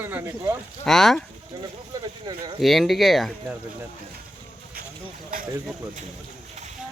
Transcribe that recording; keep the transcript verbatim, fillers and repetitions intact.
ఆ? ఏంటికే? ఫేస్బుక్లో వచ్చింది.